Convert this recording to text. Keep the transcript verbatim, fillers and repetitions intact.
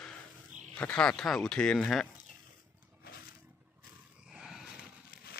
พระธาตุท่าอุเทนฮะ